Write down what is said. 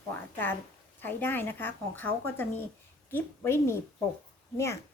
กว่าจะใช้ได้นะคะ ของเขาก็จะมีกิ๊บไว้หนีบปกเนี่ย